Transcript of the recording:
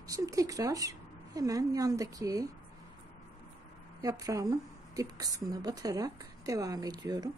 Şimdi tekrar hemen yandaki yaprağımın dip kısmına batarak devam ediyorum.